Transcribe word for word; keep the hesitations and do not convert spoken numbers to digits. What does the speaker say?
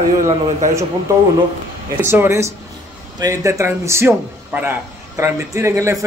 La noventa y ocho punto uno, emisores eh, de transmisión para transmitir en el F.